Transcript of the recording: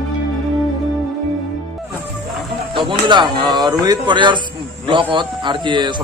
তো বন্ধুলা, রোহিত পরিয়ার ব্লগত আর কি।